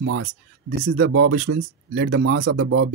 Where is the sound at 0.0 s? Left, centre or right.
Right.